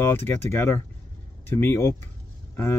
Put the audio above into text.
All to get together, to meet up.